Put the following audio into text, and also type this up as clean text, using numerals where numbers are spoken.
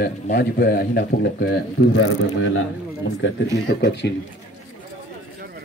Majibe ahin apuk lokke dubar be mela munke Tirbin Tokok sin.